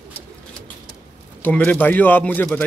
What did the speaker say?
तो मेरे भाइयों आप मुझे बताइए।